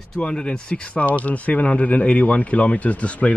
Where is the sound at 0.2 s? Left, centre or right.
Centre.